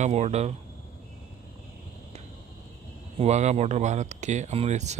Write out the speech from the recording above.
Border. Wagah border Bharat के अमृतसर।